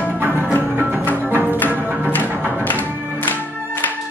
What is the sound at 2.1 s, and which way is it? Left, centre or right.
Music, left.